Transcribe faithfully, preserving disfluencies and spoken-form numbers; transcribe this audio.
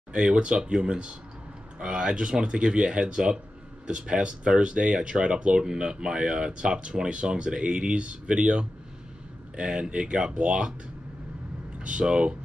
Hey, what's up, humans? Uh, I just wanted to give you a heads up. This past Thursday, I tried uploading uh, my uh, top twenty songs of the eighties video, and it got blocked. So